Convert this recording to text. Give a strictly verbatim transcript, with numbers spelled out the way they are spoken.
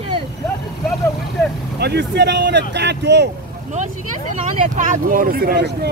Or you sit down on the car though? No, she can sit on the car. You want to sit on the